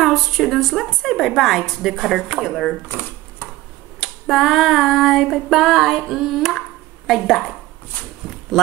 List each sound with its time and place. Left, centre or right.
0.0 s a woman's voice: centre
2.9 s shuffling cards: left
4.0 s a woman's voice: centre